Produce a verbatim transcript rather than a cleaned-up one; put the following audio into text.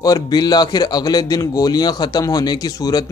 और बिल आखिर अगले दिन गोलियां ख़त्म होने की सूरत।